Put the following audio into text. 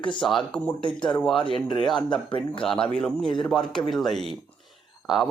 சாக்கு முட்டை தருவார் என்று அந்த பெண் கனவிலும் எதிர்பார்க்கவில்லை.